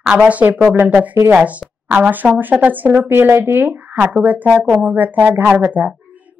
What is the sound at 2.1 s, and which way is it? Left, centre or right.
A woman's voice, right.